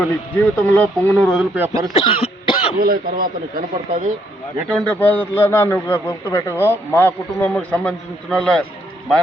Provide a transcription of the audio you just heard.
నీ జీవితంలో పుంగనూరు వదిలిపోయే పరిస్థితి జూలై తర్వాత నీకు కనపడుతుంది. ఎటువంటి పరిస్థితుల్లోనా నువ్వు గుర్తుపెట్టుకో, మా కుటుంబంకి సంబంధించిన వాళ్ళే. మా.